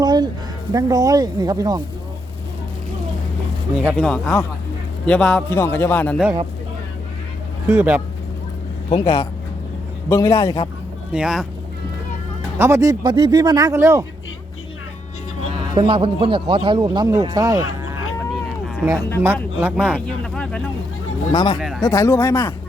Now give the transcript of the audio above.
ร้อยแบงค์ร้อยนี่ครับพี่น้อง นี่ครับพี่น้อง เอาอย่าว่าพี่น้องกับอย่าว่านั่นเด้อครับ คือแบบผมกะเบิ่งไม่ได้ครับ นี่ฮะเอาสวัสดีสวัสดีพี่มานากันเร็วเพิ่นมาเพิ่นอยากขอถ่ายรูปน้ำลูกใช่ สวัสดีนะครับ เนี่ยมักรักมาก อยู่นครพนม มามาแล้วถ่ายรูปให้มา